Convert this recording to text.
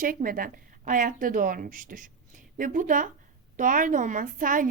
Çekmeden ayakta doğurmuştur. Ve bu da doğar doğmaz sağ.